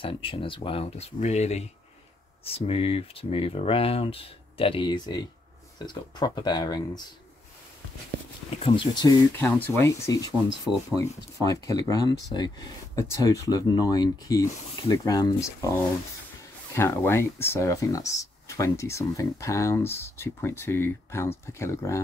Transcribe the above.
Ascension as well, just really smooth to move around, dead easy. So it's got proper bearings. It comes with two counterweights, each one's 4.5 kilograms, so a total of 9 kilograms of counterweight. So I think that's 20 something pounds, 2.2 pounds per kilogram.